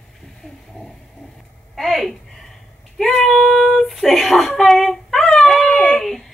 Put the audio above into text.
Hey! Girls, say hi. Hi! Hey!